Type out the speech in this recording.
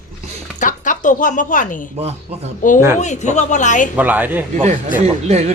กลับตัวพร้อมบ่พ่อนี่ บ่บ่ครับ โอ้ย ถือว่าบ่หลาย บ่หลายเด้ นี่เด้ อันนี้เลข